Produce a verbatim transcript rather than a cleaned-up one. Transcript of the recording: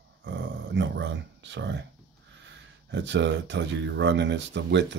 Uh, no, run, sorry. That's uh, tells you your run, and it's the width.